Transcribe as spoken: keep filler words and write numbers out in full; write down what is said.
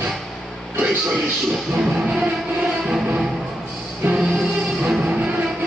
Pensa nisso.